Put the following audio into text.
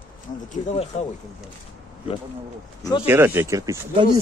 Надо И давай хавай. Нахера тебе кирпич? Да не.